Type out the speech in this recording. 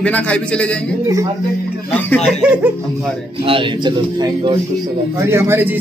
बिना खाए भी चले जाएंगे। हम खा रहे हैं, चलो thank God कुछ तो। और ये हमारे जी।